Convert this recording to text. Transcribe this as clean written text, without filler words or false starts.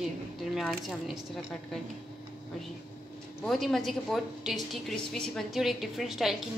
दरमियान से हमने इस तरह कट करके, और ये बहुत ही मज़े के, बहुत टेस्टी क्रिस्पी सी बनती है और एक डिफरेंट स्टाइल की।